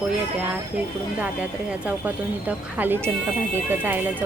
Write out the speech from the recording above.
येत्या, ते इकडून जात्या. तर ह्या चौकातून इथं खाली चंद्रभागेकडे जायला.